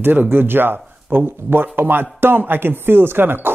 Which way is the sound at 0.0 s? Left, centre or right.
Right.